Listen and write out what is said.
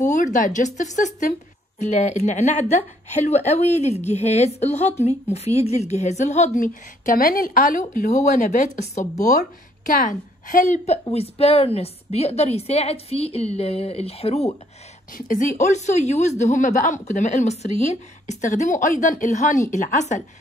For digestive system. النعناع ده حلو قوي للجهاز الهضمي، مفيد للجهاز الهضمي. كمان ال aloe اللي هو نبات الصبار can help with burns، بيقدر يساعد في الحروق. They also used، هم بقى قدماء المصريين استخدموا أيضا ال honey، العسل.